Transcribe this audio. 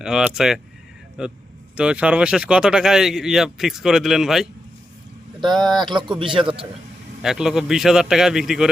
ও আচ্ছা, তো সর্বশেষ কত টাকায় ফিক্স করে দিলেন ভাই? এটা 1,20,000 টাকা। 1,20,000 টাকায় বিক্রি করে।